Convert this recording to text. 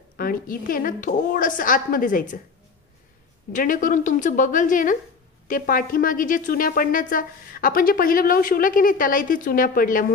आणि इथे ना थोडंसं आतमध्ये जायचं, जेणेकरून तुमचं बगल जे आहे ना ते पाठीमागे जे चुन्या पडण्याचा, आपण जे पहिलं ब्लाऊज शिवलं की नाही त्याला इथे चुन्या पडल्या.